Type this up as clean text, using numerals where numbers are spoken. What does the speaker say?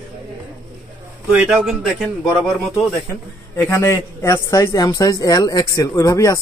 তো এটাও কিন্তু দেখেন বরাবর মতো দেখেন এখানে S size, M size, L, XL ওইভাবেই আছে।